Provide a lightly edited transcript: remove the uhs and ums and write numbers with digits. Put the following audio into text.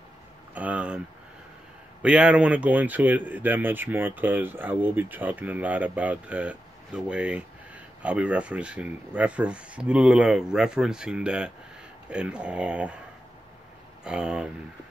But yeah, I don't want to go into it that much more because I will be talking a lot about that, the way I'll be referencing that in all.